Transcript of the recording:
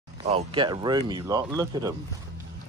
Oh, get a room, you lot. Look at them.